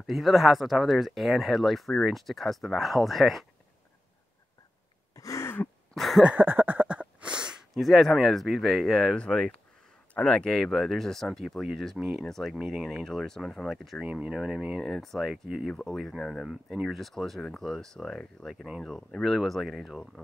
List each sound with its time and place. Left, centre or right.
0.0 s speech: centre
5.1 s throat clearing: left
5.9 s speech: centre
6.3 s a sound: right; by 7.5 s centre
7.7 s speech: centre
9.1 s speech: centre
12.3 s speech: centre
14.8 s speech: centre
16.7 s speech: centre